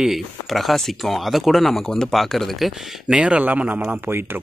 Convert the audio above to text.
பிரகாசிக்கும். அதை கூட நமக்கு வந்து பார்க்குறதுக்கு நேரம் இல்லாமல் நம்மலாம் போயிட்டுருக்கோம்.